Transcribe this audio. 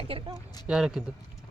ಯಾರು ಹಾಕಿದ್ದು?